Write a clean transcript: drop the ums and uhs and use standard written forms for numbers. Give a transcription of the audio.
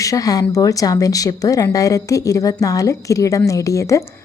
Handball championship 2024 കിരീടം നേടിയത്?